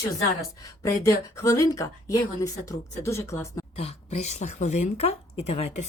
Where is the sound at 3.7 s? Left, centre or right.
Left.